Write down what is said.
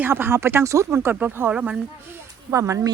เฮาไปตังสุดมันก่อนปอผ่อแล้วมัน ว่ามันมี